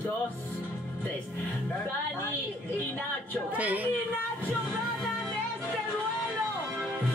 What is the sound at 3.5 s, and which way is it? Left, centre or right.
Speech, right.